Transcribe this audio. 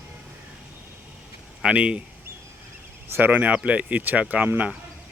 आणि सर्वांनी आपल्या इच्छा कामना.